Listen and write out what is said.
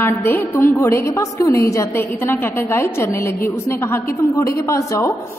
दे, तुम घोड़े के पास क्यों नहीं जाते? इतना कहकर गाय चरने लगी। उसने कहा कि तुम घोड़े के पास जाओ।